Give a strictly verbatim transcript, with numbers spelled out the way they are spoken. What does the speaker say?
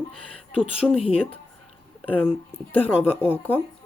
Тут шунгіт, ем, тигрове око.